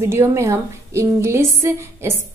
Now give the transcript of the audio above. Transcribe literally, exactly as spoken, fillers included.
Video में हम English.